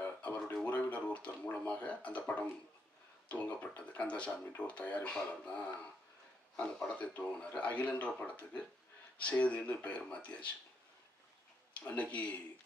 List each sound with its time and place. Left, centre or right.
0.0 s a sound: left
4.6 s speech: centre
11.7 s speech: centre